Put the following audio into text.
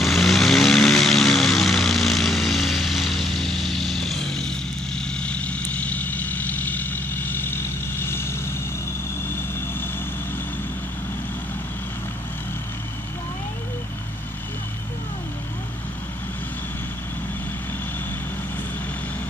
(no speech)